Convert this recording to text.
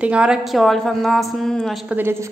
Tem hora que eu olho e falo, nossa, acho que poderia ter